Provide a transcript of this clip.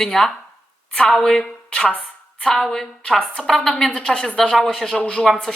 Dnia, cały czas. Cały czas. Co prawda w międzyczasie zdarzało się, że użyłam coś